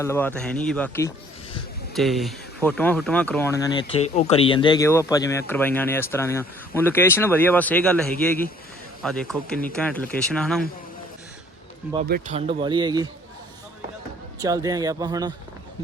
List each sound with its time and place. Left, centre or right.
0.0 s speech: centre
12.0 s speech: right
14.4 s speech: centre